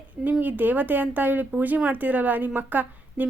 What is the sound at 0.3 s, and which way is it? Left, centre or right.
A woman's voice, right.